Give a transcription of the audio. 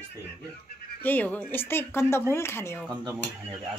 यही हो, यस्तै कन्दमूल खाने हो। कन्दमूल खाने।